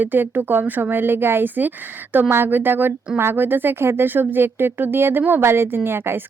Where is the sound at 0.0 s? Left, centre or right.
Right.